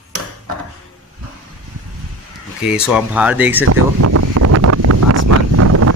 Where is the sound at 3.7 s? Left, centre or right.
Right.